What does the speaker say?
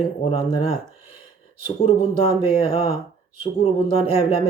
Olanlara su grubundan veya su grubundan evlenme.